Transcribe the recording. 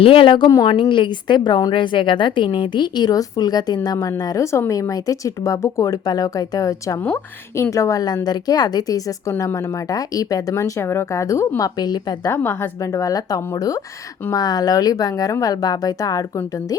మళ్ళీ ఎలాగో మార్నింగ్ లెగిస్తే బ్రౌన్ రైసే కదా తినేది, ఈరోజు ఫుల్గా తిందామన్నారు. సో మేమైతే చిట్టిబాబు కోడి పలావ్కి అయితే వచ్చాము. ఇంట్లో వాళ్ళందరికీ అదే తీసేసుకున్నాం అనమాట. ఈ పెద్ద మనిషి ఎవరో కాదు, మా పెళ్ళి పెద్ద, మా హస్బెండ్ వాళ్ళ తమ్ముడు. మా లవ్లీ బంగారం వాళ్ళ బాబాయ్తో ఆడుకుంటుంది.